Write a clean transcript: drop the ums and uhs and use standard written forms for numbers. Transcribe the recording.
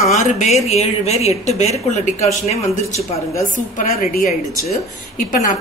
6 பேர் 7 பேர் 8 பேருக்குள்ள டிகாஷனே வந்துருச்சு பாருங்க. சூப்பரா ரெடி ஆயிடுச்சு. இப்ப நான்